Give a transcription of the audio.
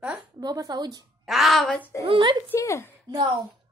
Hã? Bom pra saúde. Ah, vai ser. Não é mentira. Não.